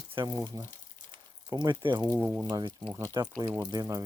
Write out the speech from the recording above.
Можна. Помити голову навіть можна, теплої води навіть.